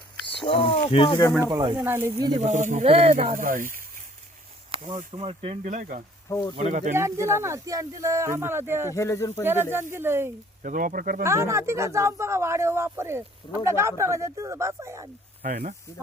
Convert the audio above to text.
हे जे काय मेंढपाळ आहे रे दादा. आहे. तुम्हाला टेंट दिलाय का हो. वन खात्याने? त्यान दिला ना, त्यान दिलं आम्हाला ते. हेलोजन पण दिलंय. हेलोजन दिलंय. त्याचा वापर करता? हा ना, तिकडे जाऊन बघा, वाडे वापर आहे आपल्या गावठाणाच्या तिथं बस आहे आम्ही. आहे ना?